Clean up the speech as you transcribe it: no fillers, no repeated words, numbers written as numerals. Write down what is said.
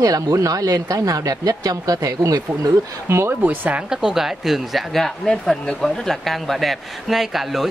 Nghĩa là muốn nói lên cái nào đẹp nhất trong cơ thể của người phụ nữ. Mỗi buổi sáng các cô gái thường giã gạo nên phần ngực họ rất là căng và đẹp. Ngay cả lối.